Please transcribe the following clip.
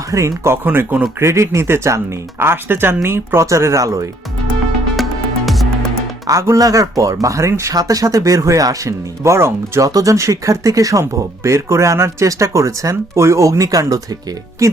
মাহরিন কখনোই কোনো ক্রেডিট নিতে চাননি, আসতে চাননি প্রচারের আলোয়। আগুন লাগার পর মাহরিন সাথে সাথে বের হয়ে আসেননি, বরং যতজন শিক্ষার্থীকে সম্ভব বের করে আনার চেষ্টা করেছেন ওই অগ্নিকাণ্ড থেকে। কিন্তু